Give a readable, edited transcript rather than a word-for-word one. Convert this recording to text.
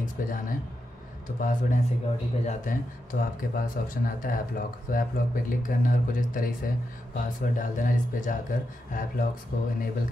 पे जाना है। तो password and security पे जाते हैं तो आपके पास ऑप्शन आता है ऐप लॉक। तो ऐप लॉक पे क्लिक करना और कुछ इस तरह से पासवर्ड डाल देना जिस पे जाकर ऐप लॉक्स को इनेबल।